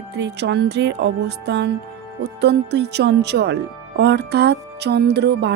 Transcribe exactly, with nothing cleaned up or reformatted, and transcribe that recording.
চন্দ্রের অবস্থান অত্যন্তই চঞ্চল, অর্থাৎ চন্দ্র।